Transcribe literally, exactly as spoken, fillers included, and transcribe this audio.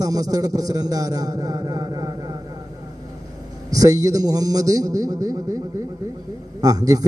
സമസ്തയുടെ പ്രസിഡന്റ് ആരാ? സയ്യിദ് മുഹമ്മദ് ആ ജിഫ്രി.